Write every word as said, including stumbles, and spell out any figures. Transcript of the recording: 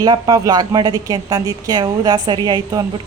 ಇಲ್ಲಪ್ಪ, ವ್ಲಾಗ್ ಮಾಡೋದಕ್ಕೆ ಅಂತ ಅಂದಿದ್ದಕ್ಕೆ, ಹೌದಾ, ಸರಿ ಆಯಿತು ಅಂದ್ಬಿಟ್ಟು.